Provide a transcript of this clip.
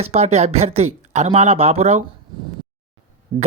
Party అభ్యర్థి అనుమాల బాపురావు.